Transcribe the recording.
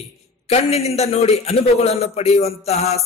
ಕಣ್ಣಿನಿಂದ ನೋಡಿ ಅನುಭವಗಳನ್ನು ಪಡೆಯುವಂತಹ.